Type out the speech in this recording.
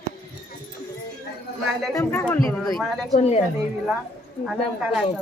महालक्ष्मीच्या देवीला अलंकाराचा.